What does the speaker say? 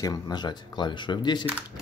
Нажать клавишу F10.